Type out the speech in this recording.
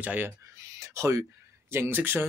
仔啊，去認識相。